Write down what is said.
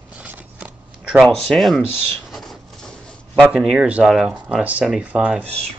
Charles Sims, Buccaneers auto on a 75.